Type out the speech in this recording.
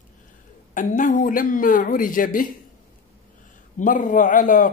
أنه لما عرج به مر على.